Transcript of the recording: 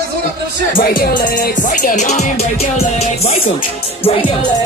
Break your legs, break your and break your legs, break them, break your legs.